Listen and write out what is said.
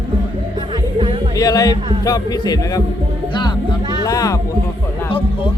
อาหารอีสานอร่อย มีอะไรชอบพิเศษไหมครับ ลาบครับ ลาบโอ้โหลาบ ต้มขม